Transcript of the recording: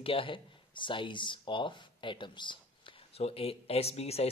क्या है? Size of atoms. So SB की साइज।